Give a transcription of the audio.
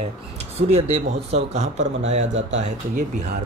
सूर्योदय महोत्सव कहाँ पर मनाया जाता है? तो ये बिहार।